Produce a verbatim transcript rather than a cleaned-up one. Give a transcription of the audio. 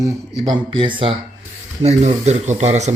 Ibang pyesa na in-order ko para sa